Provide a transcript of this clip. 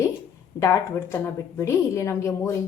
Dot ಬಿಡ್ತನ ಬಿಟ್ಬಿಡಿ. ಇಲ್ಲಿ ನಮಗೆ 3.